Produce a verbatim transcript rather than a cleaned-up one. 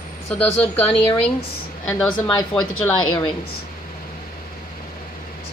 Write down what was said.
So those are gun earrings, and those are my fourth of July earrings.